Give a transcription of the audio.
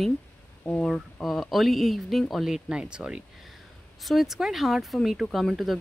Or early evening or late night, sorry. So it's quite hard for me to come into the